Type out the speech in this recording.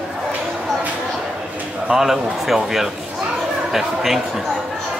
Ale ukwiał wielki. Jaki piękny.